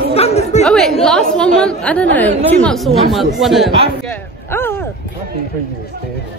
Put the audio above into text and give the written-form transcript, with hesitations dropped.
Oh wait, last 1 month? I don't know. 2 months or 1 month. One of them. Oh.